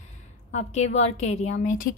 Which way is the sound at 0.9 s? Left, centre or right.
Left.